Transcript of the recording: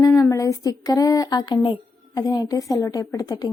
നമ്മൾ സ്റ്റിക്കർ ആക്കണ്ടേ, അതിനായിട്ട് sello tape എടുത്തിട്ട്.